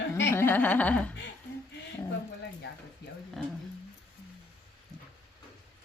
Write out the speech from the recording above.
ความกำลังอยากก๋วยเตี๋ยวอยู่